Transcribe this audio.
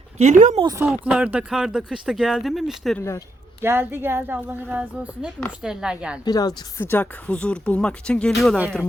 Geliyor mu o soğuklarda, karda, kışta geldi mi müşteriler? Geldi geldi, Allah razı olsun. Hep müşteriler geldi. Birazcık sıcak, huzur bulmak için geliyorlardır. Evet.